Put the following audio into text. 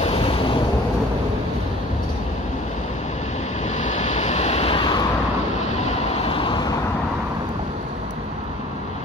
(no speech)